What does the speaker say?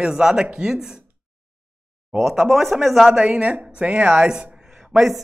Mesada Kids. Ó, tá bom essa mesada aí, né? R$ 100. Mas